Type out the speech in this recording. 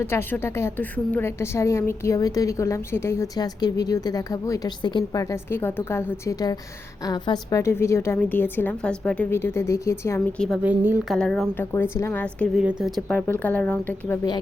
400 টাকায় এত সুন্দর একটা শাড়ি আমি কীভাবে তৈরি করলাম সেটাই হচ্ছে আজকের ভিডিওতে দেখাবো। এটার সেকেন্ড পার্ট আজকে। গতকাল হচ্ছে এটার ফার্স্ট পার্টের ভিডিওটা আমি দিয়েছিলাম। ফার্স্ট পার্টের ভিডিওতে দেখিয়েছি আমি কিভাবে নীল কালার রংটা করেছিলাম। আজকের ভিডিওতে হচ্ছে পার্পল কালার রংটা কীভাবে।